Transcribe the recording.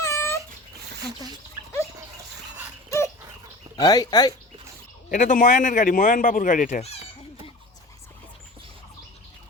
এই এই, এটা তো ময়ানের গাড়ি, ময়ান বাবুর গাড়ি এটা।